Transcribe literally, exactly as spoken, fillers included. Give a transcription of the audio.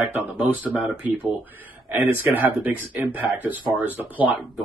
On the most amount of people, and it's gonna have the biggest impact as far as the plot, the